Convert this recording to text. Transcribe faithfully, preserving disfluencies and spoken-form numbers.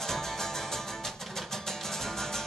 (no speech)